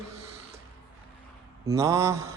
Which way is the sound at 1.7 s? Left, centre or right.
Centre.